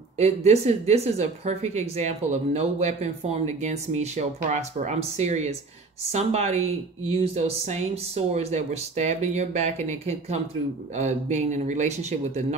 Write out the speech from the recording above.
This is a perfect example of no weapon formed against me shall prosper. I'm serious. Somebody used those same swords that were stabbed in your back, and it can come through being in a relationship with a